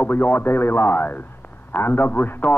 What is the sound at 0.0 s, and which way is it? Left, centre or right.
Speech, left.